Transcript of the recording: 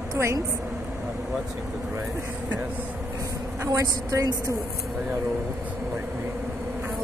Trains? I'm watching the trains, yes. I watch the trains too. They are old, like me.